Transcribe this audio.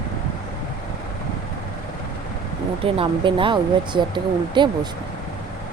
মোটে নামবে না, ওইভাবে চেয়ারটাকে উল্টে বসবে।